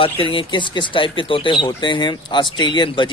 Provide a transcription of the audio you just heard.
बात करेंगे किस किस टाइप के तोते होते हैं। ऑस्ट्रेलियन बजी।